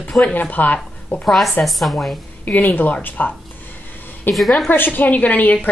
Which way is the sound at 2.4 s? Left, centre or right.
Left.